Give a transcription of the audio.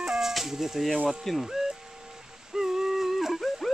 Где-то я его откину.